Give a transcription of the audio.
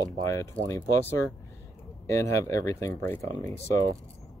By a 20 pluser and have everything break on me. So